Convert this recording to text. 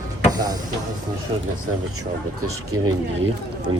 Так, я знайшов для себе чоботи шкіряні.